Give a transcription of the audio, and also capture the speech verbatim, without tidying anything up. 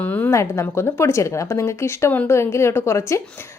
നന്നായിട്ട് നമുക്കൊന്ന് പൊടിച്ചെടുക്കണം. അപ്പോൾ നിങ്ങൾക്ക് ഇഷ്ടമുണ്ട് എങ്കിൽ ഇതിലോട്ട് കുറച്ച്